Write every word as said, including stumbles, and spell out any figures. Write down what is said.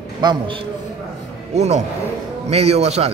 Vamos. Uno, medio basal.